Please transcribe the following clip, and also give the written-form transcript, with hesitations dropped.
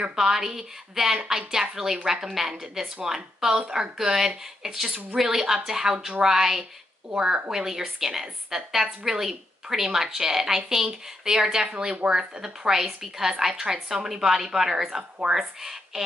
Body, then I definitely recommend this one. Both are good. It's just really up to how dry or oily your skin is. That's really pretty much it. And I think they are definitely worth the price because I've tried so many body butters, of course,